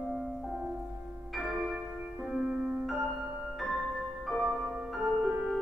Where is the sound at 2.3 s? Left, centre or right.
Centre.